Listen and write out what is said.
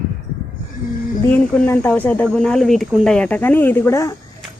దీనికి ఉన్నంత ఔషధ గుణాలు వీటికి ఉండయట. కానీ ఇది కూడా.